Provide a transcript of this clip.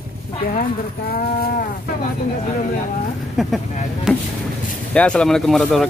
Mudahan berkah. Walaupun nggak belum lewat. Ya, assalamualaikum warahmatullahi.